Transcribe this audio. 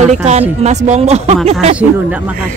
Belikan Mas Bongbong. Makasih loh, Ndak, makasih.